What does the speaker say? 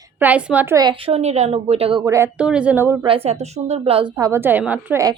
Price মাত্র 199 টাকা করে। এত রিজনেবল প্রাইস, এত সুন্দর ব্লাউজ ভাবা যায়, মাত্র।